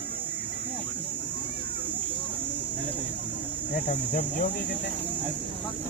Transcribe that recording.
હેઠા જપ જો કે.